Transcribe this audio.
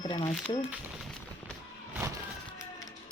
Prema ću.